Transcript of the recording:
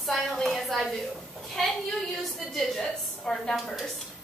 Silently as I do. Can you use the digits or numbers?